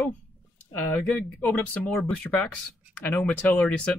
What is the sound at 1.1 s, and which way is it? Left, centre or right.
Speech, left.